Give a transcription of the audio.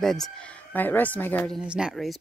Beds. My rest of my garden is not raised.